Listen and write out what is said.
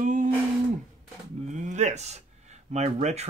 This, my retro